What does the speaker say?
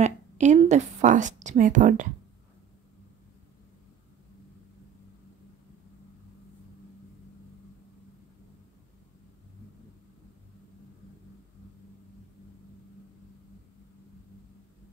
In the first method.